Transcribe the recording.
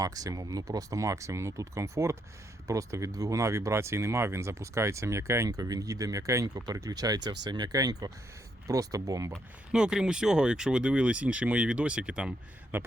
Максимум, ну просто максимум. Ну тут комфорт, просто від двигуна вібрацій нема, він запускається м'якенько, він їде м'якенько, переключається все м'якенько. Просто бомба. Ну, окрім усього, якщо ви дивились інші мої відосики, там.